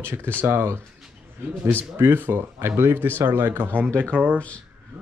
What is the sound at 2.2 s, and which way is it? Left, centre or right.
Speech, right.